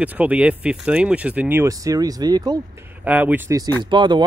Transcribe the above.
It's called the F15, which is the newest series vehicle, which this is. By the way,